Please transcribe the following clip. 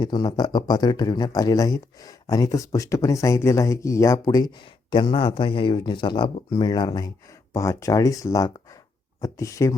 आता अपात्र ठरविण्यात आलेलं आहेत आणि इथं स्पष्टपणे सांगितलेलं आहे की यापुढे त्यांना आता ह्या योजनेचा लाभ मिळणार नाही. पहा, 40 लाख अतिशय.